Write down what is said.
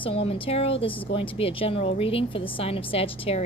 Woman Tarot. This is going to be a general reading for the sign of Sagittarius.